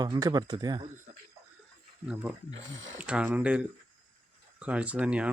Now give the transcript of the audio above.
ಹಂಗೆ ಬರ್ತದೆಯಾ? അപ്പോൾ കാണേണ്ട ഒരു കാഴ്ച തന്നെയാണ്.